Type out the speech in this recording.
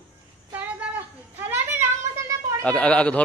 দাঁড়া দাঁড়া, তাহলে আমি রং মশলাটা পরে। আগে আগে ধর।